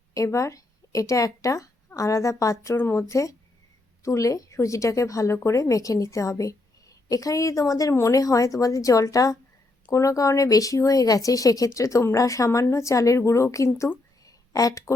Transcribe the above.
এবার এটা একটা আলাদা পাত্রর মধ্যে তুলে সুজিটাকে ভালো করে মেখে নিতে হবে। এখানে যদি তোমাদের মনে হয় তোমাদের জলটা কোনো কারণে বেশি হয়ে গেছে, সেক্ষেত্রে তোমরা সামান্য চালের গুঁড়োও কিন্তু অ্যাড।